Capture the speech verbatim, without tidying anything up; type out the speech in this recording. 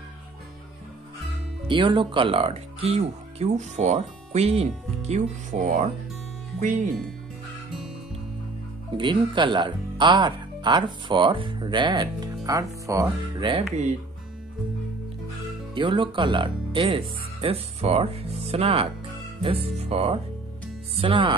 Yellow color, Q, Q for queen, Q for queen. Green color, R, R for rat, R for rabbit. Yellow color, S, S for snake, S for snake.